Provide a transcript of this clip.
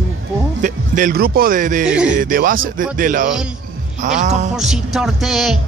Del grupo de base, de la... El compositor de.